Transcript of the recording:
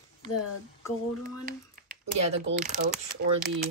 The gold one? Yeah, the gold coach or the